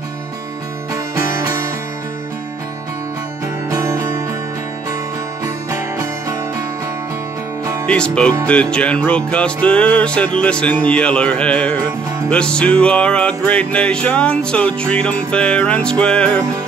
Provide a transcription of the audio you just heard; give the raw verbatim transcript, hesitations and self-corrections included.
He spoke to General Custer, said, "Listen, yeller hair, the Sioux are a great nation, so treat 'em fair and square.